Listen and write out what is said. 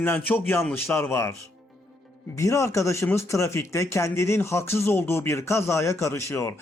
Çok yanlışlar var. Bir arkadaşımız trafikte kendinin haksız olduğu bir kazaya karışıyor.